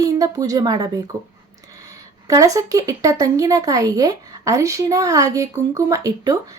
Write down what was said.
ಪೂಜೆ ಮಾಡಬೇಕು. ಕಳಸಕ್ಕೆ ಇಟ್ಟ ತೆಂಗಿನಕಾಯಿಗೆ ಅರಿಶಿಣ ಹಾಗೆ ಕುಂಕುಮ ಇಟ್ಟು.